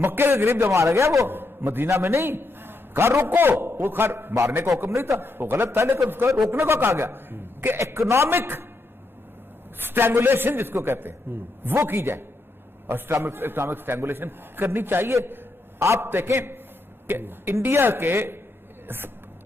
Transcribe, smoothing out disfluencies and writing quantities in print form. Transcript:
मक्के के करीब जब मारा गया वो, मदीना में नहीं। कहा रोको, वो खैर मारने का हुक्म नहीं था, वो गलत था, लेकिन उसको रोकने का कहा गया कि इकोनॉमिक स्ट्रैंगुलेशन जिसको कहते हैं वो की जाए, और इकोनॉमिक स्ट्रैंगुलेशन करनी चाहिए। आप देखें कि इंडिया के।